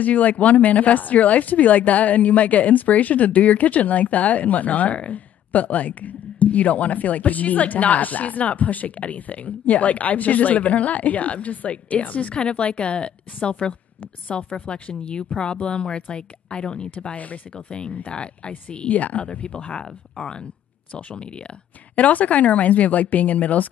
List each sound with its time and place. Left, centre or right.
0.0 s speech: left
12.4 s speech: left
17.1 s speech: left
17.6 s speech: left
18.9 s speech: left
19.2 s speech: left
21.9 s speech: left